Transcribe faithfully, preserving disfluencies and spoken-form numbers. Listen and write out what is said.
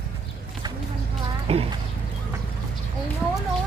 ไอ้โน้โน้